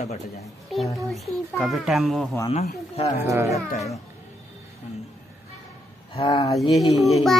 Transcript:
बढ़ जाए। कभी टाइम वो हुआ ना, हाँ। जाता है वो। हाँ, यही यही।